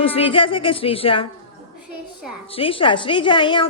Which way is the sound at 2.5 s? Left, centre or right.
Centre.